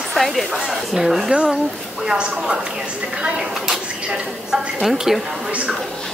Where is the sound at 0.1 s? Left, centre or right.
Centre.